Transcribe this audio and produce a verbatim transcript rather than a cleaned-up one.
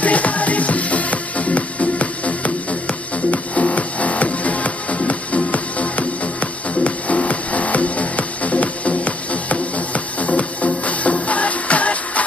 (no speech)